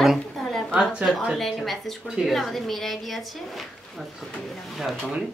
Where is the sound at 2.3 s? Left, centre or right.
Centre.